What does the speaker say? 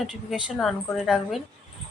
Notification on করে রাখবেন।